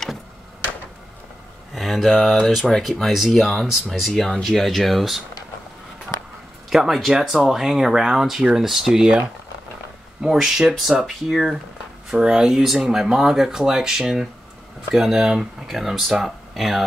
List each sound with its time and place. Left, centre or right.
1.7 s speech: centre
6.7 s speech: centre
10.2 s speech: centre